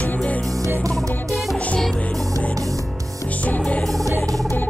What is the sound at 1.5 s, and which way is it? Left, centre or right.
Music, centre.